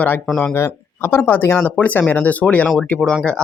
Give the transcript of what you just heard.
Act பண்ணுவாங்க. அப்புறம் பார்த்தீங்கன்னா அந்த போலீஸ் சாமியார் வந்து சோழியெல்லாம் உருட்டி போடுவாங்க.